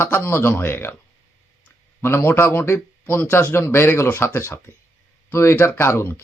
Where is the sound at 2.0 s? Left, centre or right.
Left.